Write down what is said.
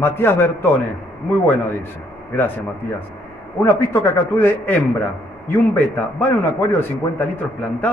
Matías Bertone, muy bueno dice. Gracias, Matías. Una pisto cacatuide hembra y un beta, ¿van en un acuario de 50 litros plantado?